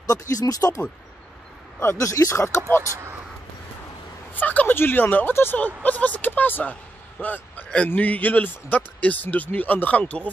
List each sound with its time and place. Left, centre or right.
0.0 s speech: left
2.0 s speech: left
4.3 s a man's voice: left